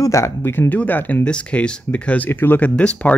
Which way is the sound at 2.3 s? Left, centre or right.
Left.